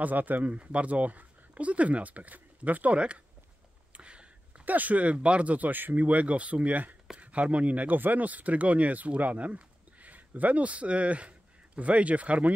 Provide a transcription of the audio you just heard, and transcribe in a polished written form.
A zatem bardzo pozytywny aspekt. We wtorek też bardzo coś miłego w sumie, harmonijnego. Wenus w trygonie z Uranem. Wenus wejdzie w harmonijny.